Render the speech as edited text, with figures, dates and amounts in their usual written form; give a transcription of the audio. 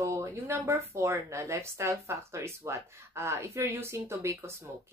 So, yung number 4 na lifestyle factor is what? If you're using tobacco smoking.